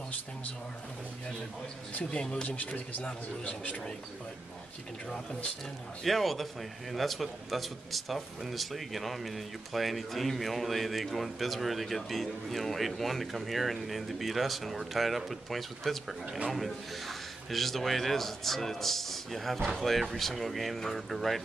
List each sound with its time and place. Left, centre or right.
2.0 s speech: left
2.4 s speech: left
5.1 s speech: left
6.0 s a man's voice: centre